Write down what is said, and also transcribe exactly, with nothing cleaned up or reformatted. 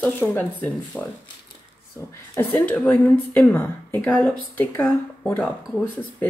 Das schon ganz sinnvoll. So. Es sind übrigens immer, egal ob Sticker oder ob großes Bild,